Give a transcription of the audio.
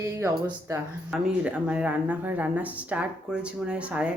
এই অবস্থা। আমি মানে রান্নাঘরে রান্না স্টার্ট করেছি মনে হয় সাড়ে।